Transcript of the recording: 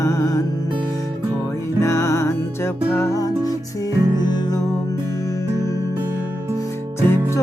น คอยนานจะผ่านสิ้นลม เจ็บจ